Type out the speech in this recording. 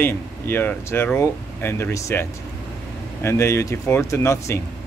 Same here, 0 and reset, and then you default nothing.